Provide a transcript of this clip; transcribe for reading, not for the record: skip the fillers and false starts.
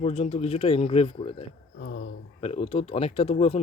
পর্যন্ত কিছুটা এনগ্রেভ করে দেয়। ও। এবার ও তো অনেকটা তবু এখন।